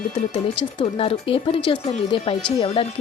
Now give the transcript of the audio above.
పండితులు తెలియజేస్తూ ఉన్నారు. ఏ పని చేసినా మీదే పైచేయి అవడానికి.